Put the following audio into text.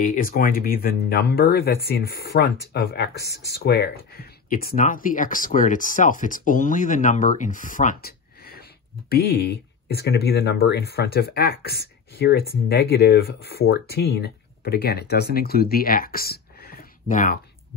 Is going to be the number that's in front of x squared. It's not the x squared itself, it's only the number in front. B is going to be the number in front of x. Here it's negative 14, but again, it doesn't include the x. Now,